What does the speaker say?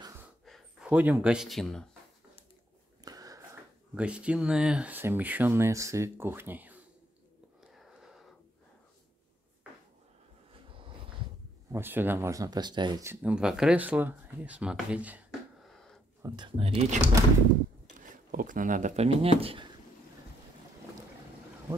Входим в гостиную. Гостиная, совмещенная с кухней. Вот сюда можно поставить два кресла и смотреть вот на речку. Окна надо поменять. Вот.